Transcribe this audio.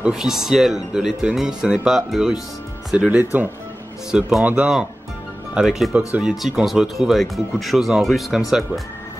Officielle de Lettonie, ce n'est pas le russe, c'est le letton. Cependant, avec l'époque soviétique, on se retrouve avec beaucoup de choses en russe comme ça, quoi.